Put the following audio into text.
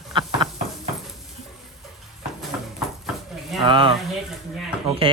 เออ โอเค